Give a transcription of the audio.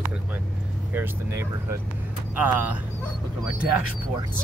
Looking at my, here's the neighborhood. Look at my dashboards.